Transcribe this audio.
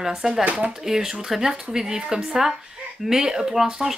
La salle d'attente. Et je voudrais bien retrouver des livres comme ça. Mais pour l'instant je